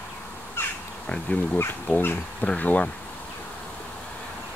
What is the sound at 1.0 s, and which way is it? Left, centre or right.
Speech, centre.